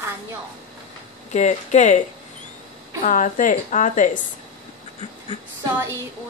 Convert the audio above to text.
아니요. Qué haces? Soy.